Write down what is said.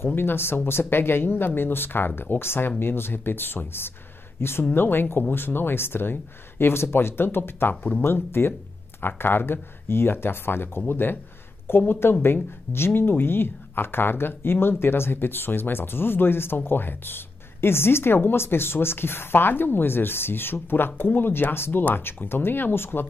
Combinação, você pegue ainda menos carga ou que saia menos repetições. Isso não é incomum, isso não é estranho. E aí você pode tanto optar por manter a carga e ir até a falha como der, como também diminuir a carga e manter as repetições mais altas. Os dois estão corretos. Existem algumas pessoas que falham no exercício por acúmulo de ácido lático. Então nem a musculatura